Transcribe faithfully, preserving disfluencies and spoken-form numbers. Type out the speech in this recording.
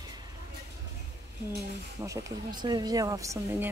Hmm, może jakieś bym sobie wzięła w sumie, nie.